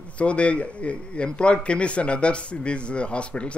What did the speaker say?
So they employed chemists and others in these hospitals.